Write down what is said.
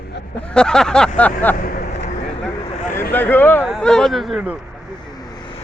ఇంతకు సినిమా చూసిండు.